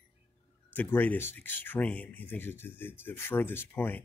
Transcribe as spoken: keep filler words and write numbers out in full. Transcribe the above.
the greatest extreme. He thinks it's the, the furthest point.